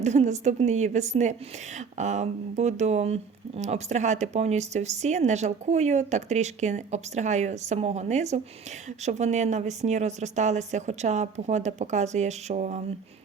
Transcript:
До наступної весни буду обстригати повністю всі, не жалкую, так трішки обстригаю з самого низу, щоб вони навесні розросталися, хоча погода показує, що